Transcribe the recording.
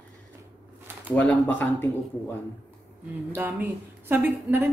Walang bakanting upuan. Dami. Sabi, narinig.